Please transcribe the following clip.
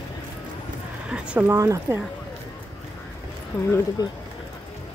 That's the lawn up there where I need to be.